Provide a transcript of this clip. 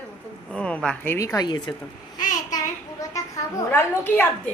ও বাহ, হেভি খাইয়েছে তো। হ্যাঁ, এটা আমি পুরোটা খাবো। ঘোড়ার লোকই অর্ধেক।